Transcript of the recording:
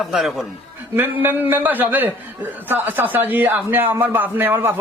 আপনারে করমু। Member sub, চাচাজি, আপনে আমার বাপ নায়, আমার বাপর